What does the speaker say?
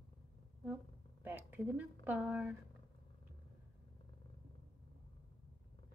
Oh, back to the milk bar.